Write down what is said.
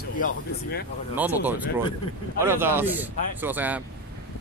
いや、本当ですね。何のために作られてる。ありがとうございます。すいません。